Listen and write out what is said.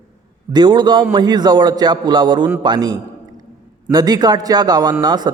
देऊळगाव महीजवळच्या पुलावरून पाणी, नदीकाठच्या गावांना.